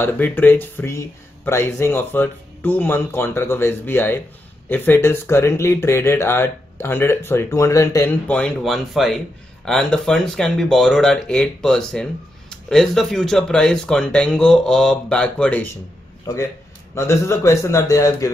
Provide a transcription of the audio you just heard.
Arbitrage free pricing of a 2-month contract of SBI if it is currently traded at 210.15 and the funds can be borrowed at 8%? Is the future price contango or backwardation? Okay, now this is a question that they have given.